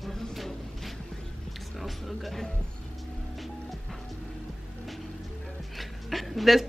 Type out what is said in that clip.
It smells so good. This